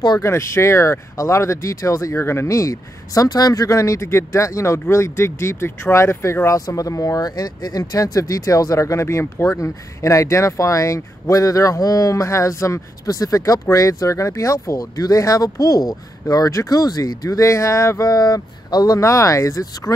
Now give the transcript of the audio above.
Are going to share a lot of the details that you're going to need. Sometimes you're going to need to get, really dig deep to try to figure out some of the more intensive details that are going to be important in identifying whether their home has some specific upgrades that are going to be helpful. Do they have a pool or a jacuzzi? Do they have a lanai? Is it screened?